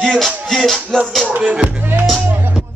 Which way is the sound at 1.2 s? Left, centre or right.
Right.